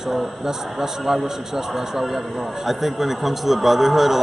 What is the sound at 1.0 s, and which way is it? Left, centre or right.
A man's voice, centre.